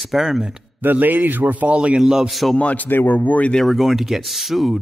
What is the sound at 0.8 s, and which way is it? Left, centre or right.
Speech, right.